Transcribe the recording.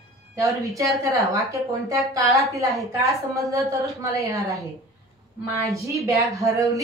त्यावर विचार करा, वाक्य कोणत्या काळातील आहे. काळ समजलं तरच तुम्हाला येणार आहे. माझी बॅग हरवली.